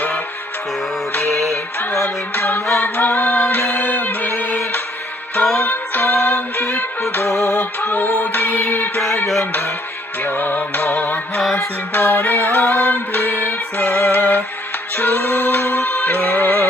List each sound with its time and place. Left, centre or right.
1.1 s music: left
2.8 s a capella: left
3.7 s music: left
5.6 s music: left
10.2 s music: left
15.4 s music: left
16.0 s music: left